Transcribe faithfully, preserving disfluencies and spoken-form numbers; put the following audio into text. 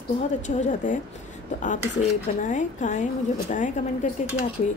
बहुत अच्छा हो जाता है। तो आप इसे बनाएं, खाएं, मुझे बताएं कमेंट करके कि आपको ये।